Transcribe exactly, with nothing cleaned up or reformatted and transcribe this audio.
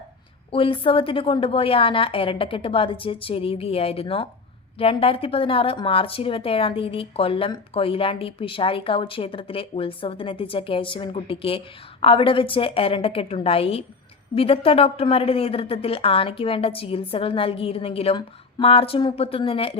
ഉത്സവത്തിന് കൊണ്ടുപോയ ആന എരണ്ടക്കെട്ട് ബാധിച്ച് ചെരിയുകയായിരുന്നു. രണ്ടായിരത്തി പതിനാറ് മാർച്ച് ഇരുപത്തേഴാം തീയതി കൊല്ലം കൊയിലാണ്ടി പിഷാരിക്കാവ് ക്ഷേത്രത്തിലെ ഉത്സവത്തിനെത്തിച്ച കേശവൻകുട്ടിക്ക് അവിടെ വെച്ച് എരണ്ടക്കെട്ടുണ്ടായി. വിദഗ്ധ ഡോക്ടർമാരുടെ നേതൃത്വത്തിൽ ആനയ്ക്ക് വേണ്ട ചികിത്സകൾ നൽകിയിരുന്നെങ്കിലും മാർച്ച് മുപ്പത്തൊന്നിന്.